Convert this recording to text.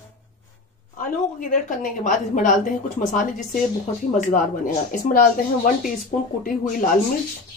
आलूओं को ग्रेट करने के बाद इसमें डालते हैं कुछ मसाले जिससे बहुत ही मज़ेदार बनेगा। इसमें डालते हैं 1 टीस्पून कुटी हुई लाल मिर्च।